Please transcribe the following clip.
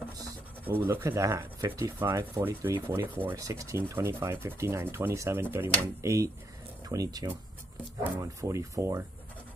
Oh, look at that. 55, 43, 44, 16, 25, 59, 27, 31, 8, 22, and 144.